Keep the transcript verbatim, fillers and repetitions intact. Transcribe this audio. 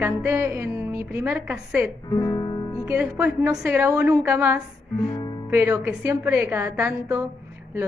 Canté en mi primer cassette y que después no se grabó nunca más, pero que siempre cada tanto lo